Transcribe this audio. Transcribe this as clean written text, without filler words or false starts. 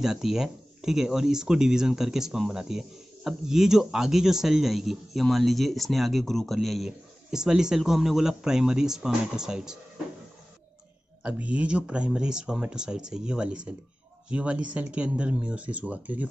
जाती है, ठीक है, और इसको डिवीज़न करके स्पर्म बनाती है। अब ये जो आगे जो सेल जाएगी, ये मान लीजिए इसने आगे ग्रो कर लिया, ये इस वाली सेल को हमने बोला प्राइमरी स्पर्मेटोसाइट्स। अब ये जो प्राइमरी स्पर्मेटोसाइट्स है, ये वाली सेल के अंदर मियोसिस होगा, क्योंकि।